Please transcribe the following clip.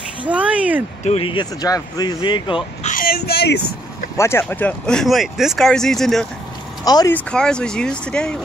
Flying. Dude, he gets to drive a police vehicle. That's nice. Watch out, watch out. Wait, this car is used in the... All these cars was used today?